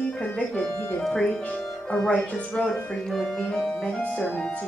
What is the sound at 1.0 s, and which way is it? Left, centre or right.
Speech, centre.